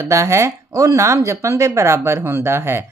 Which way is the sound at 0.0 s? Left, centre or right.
Right.